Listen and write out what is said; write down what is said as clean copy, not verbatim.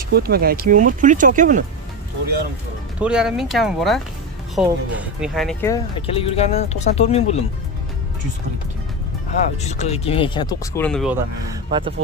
O'tmagan 2011. Pulichi aka buni? 4,5 so'rab. 4,5 ming kami bor, a? Xo'p, mexanika akalar, yurgani 94 ming bo'ldimi? 342. Ha, 342 ming ekan, 9 ko'rindi bu yoqdan.